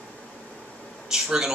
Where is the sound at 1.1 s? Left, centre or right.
Centre.